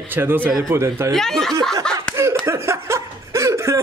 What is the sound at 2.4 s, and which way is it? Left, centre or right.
Chuckle, right.